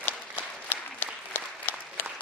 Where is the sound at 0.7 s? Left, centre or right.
Left.